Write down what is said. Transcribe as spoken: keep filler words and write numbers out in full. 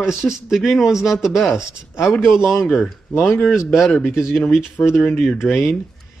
It's just the green one's not the best. I would go longer. Longer is better because you're gonna reach further into your drain.